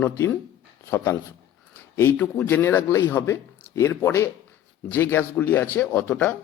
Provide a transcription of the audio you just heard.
3%। এইটুকু জেনে রাখলেই হবে। এরপরে যে গ্যাসগুলি আছে অতটা।